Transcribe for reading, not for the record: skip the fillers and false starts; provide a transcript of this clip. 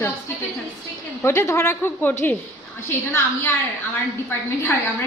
ওটা ধরা খুব কঠিন। সেই জন্য আমি আর আমার ডিপার্টমেন্ট আর আমরা।